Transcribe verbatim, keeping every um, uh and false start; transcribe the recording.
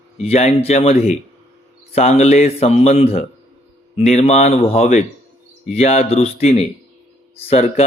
यांच्यामध्ये चांगले संबंध निर्माण व्हावेत या दृष्टीने सरकार.